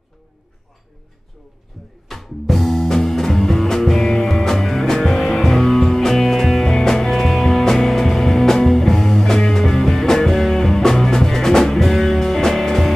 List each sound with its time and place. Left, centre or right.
2.0 s music: centre